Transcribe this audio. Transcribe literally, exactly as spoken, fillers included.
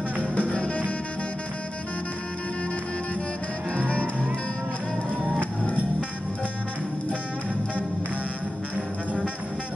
(no speech)